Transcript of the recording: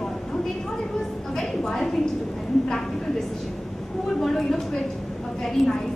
They thought it was a very wild thing to do, an impractical decision. Who would want to quit a very nice